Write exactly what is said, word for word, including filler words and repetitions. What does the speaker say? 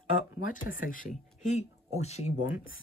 Uh, why did I say she? He or she wants.